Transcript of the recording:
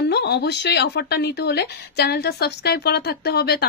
অবশ্যই অফারটা নিতে হলে চ্যানেলটা সাবস্ক্রাইব করা থাকতে হবে।